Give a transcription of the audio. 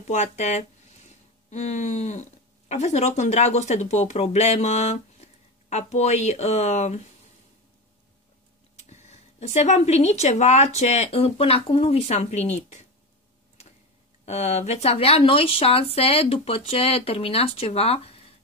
Poate. Aveți noroc în dragoste după o problemă, apoi se va împlini ceva ce până acum nu vi s-a împlinit. Veți avea noi șanse după ce terminați ceva.